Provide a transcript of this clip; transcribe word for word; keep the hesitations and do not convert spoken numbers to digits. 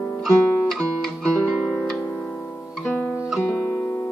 (no speech)